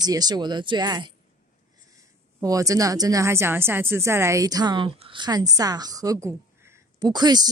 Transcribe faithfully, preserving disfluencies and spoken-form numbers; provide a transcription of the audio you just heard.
也是我的最爱。我真的真的还想下一次再来一趟汉萨河谷，不愧是。